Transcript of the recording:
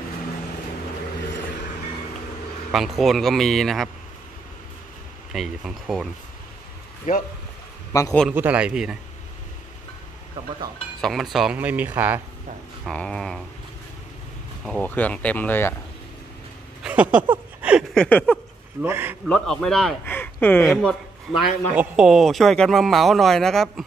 บางโคนก็มีนะครับ นี่บางโคน เยอะ บางโคนกูเท่าไหร่พี่นะ 2,200 2,200ไม่มีขา ใช่ อ๋อ โอ้โห เครื่องเต็มเลยอ่ะ รถออกไม่ได้เต็มหมดไม้ โอ้โห ช่วยกันมาเหมาหน่อยนะครับ